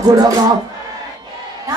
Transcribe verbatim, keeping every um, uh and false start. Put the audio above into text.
Kudaga.